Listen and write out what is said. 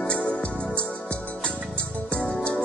(no speech)